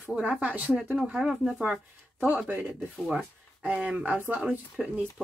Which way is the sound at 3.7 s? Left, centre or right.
Right.